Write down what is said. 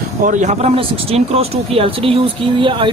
और यहाँ पर हमने 16x2 की LCD use की हुई है।